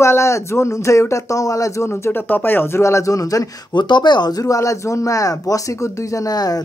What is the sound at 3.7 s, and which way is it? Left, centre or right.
Speech, left.